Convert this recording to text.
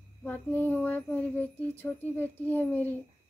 बात नहीं हुआ है। मेरी बेटी, छोटी बेटी है मेरी।